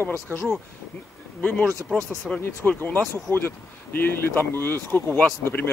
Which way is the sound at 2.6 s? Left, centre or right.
Left.